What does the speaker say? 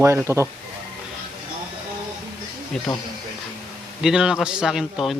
Wire ito to. Ito. Dinala na kasi sa akin to.